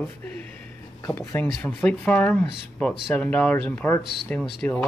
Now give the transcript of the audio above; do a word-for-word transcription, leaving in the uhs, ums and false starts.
A couple things from Fleet Farm. It's about seven dollars in parts, stainless steel.